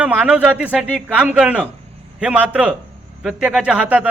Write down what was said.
मानवजातीसाठी काम करणं हे मात्र प्रत्येकाच्या हातात.